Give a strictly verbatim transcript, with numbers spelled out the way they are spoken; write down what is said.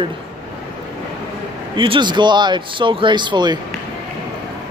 You just glide so gracefully.